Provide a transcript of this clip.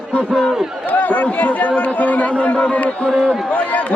আনন্দ উপভোগ করেন।